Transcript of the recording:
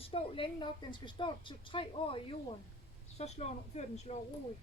Stå længe nok. Den skal stå 2-3 år i jorden, før den slår rod.